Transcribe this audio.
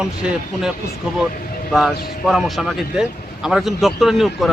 সে ফোনে খোঁজখবর বা পরামর্শ আমাকে দেয়। আমার একজন ডক্টর নিয়োগ করা।